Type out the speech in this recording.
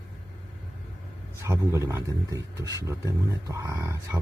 4분 걸리면 안 되는데 또 신호 때문에 또, 4분.